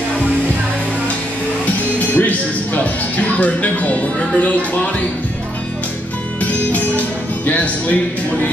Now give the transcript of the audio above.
Reese's Cups, 2 for a nickel. Remember those, Bonnie? Gasoline, 28.